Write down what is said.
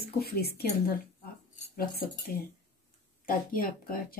इसको फ्रिज के अंदर आप रख सकते हैं ताकि आपका अचार।